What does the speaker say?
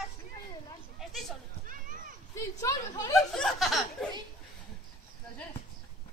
Estoy solo. Sí, solo, solísimo.